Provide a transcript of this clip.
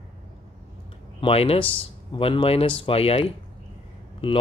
minus 1 minus yi.